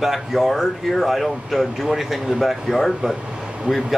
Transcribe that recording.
Backyard here. I don't do anything in the backyard, but we've got